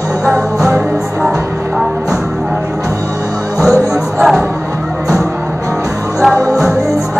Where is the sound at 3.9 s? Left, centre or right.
Centre.